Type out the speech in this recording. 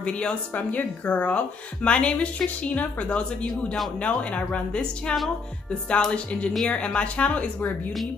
Videos from your girl. My name is Trishina, for those of you who don't know, and I run this channel, The Stylish Engineer, and my channel is where beauty,